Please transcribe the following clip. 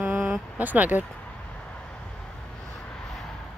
That's not good.